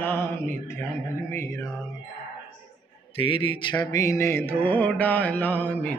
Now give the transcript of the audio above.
मिथ्या मन मेरा, तेरी छवि ने धो डाला।